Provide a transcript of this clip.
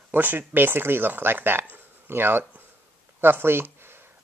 Which should basically look like that. You know, roughly.